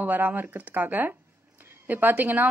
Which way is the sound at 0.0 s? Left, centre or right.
Right.